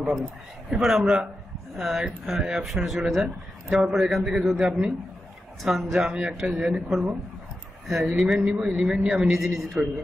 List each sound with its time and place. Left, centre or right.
0.7 s a man's voice: centre
8.4 s a man's voice: centre